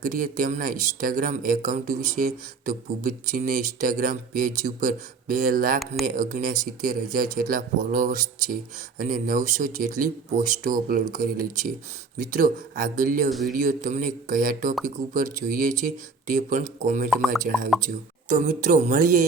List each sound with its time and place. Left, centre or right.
0.0 s speech: right
17.1 s speech: centre
17.8 s speech: right